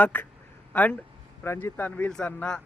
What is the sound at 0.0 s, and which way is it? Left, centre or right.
A man's voice, left.